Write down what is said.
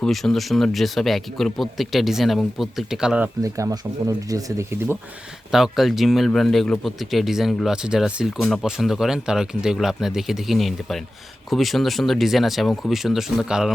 খুবই সুন্দর সুন্দর ড্রেস হবে। এক এক করে প্রত্যেকটা ডিজাইন এবং প্রত্যেকটা কালার আপনাদেরকে আমার সম্পূর্ণ ডিটেলসে দেখিয়ে দিব। তাওয়াক্কাল জিমেল ব্র্যান্ডে এগুলো প্রত্যেকটা ডিজাইনগুলো আছে। যারা সিল্ক ওড়না পছন্দ করেন তারাও কিন্তু এগুলো আপনারা দেখে দেখে নিয়ে নিতে পারেন। খুবই সুন্দর সুন্দর ডিজাইন আছে এবং খুবই সুন্দর সুন্দর কালার।